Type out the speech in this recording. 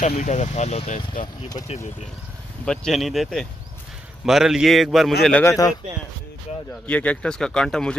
मीठा सा फल होता है इसका। ये बच्चे देते हैं। बच्चे नहीं देते। बहरहाल ये एक बार मुझे लगा था ये कैक्टस का कांटा मुझे।